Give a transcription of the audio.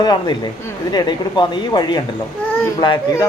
കാണുന്നില്ലേ, ഇതിന്റെ ഇടയിൽ കൂടി പോകുന്ന ഈ വഴിയുണ്ടല്ലോ, ഈ ബ്ലാക്ക്, ഇതാണ്.